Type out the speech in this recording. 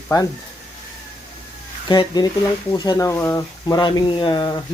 Pond. Kahit ganito lang po siya na maraming